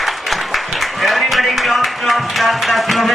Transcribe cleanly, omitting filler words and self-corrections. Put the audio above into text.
Everybody clap, clap, clap, clap.